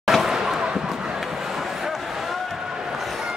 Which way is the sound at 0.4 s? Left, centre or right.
Centre.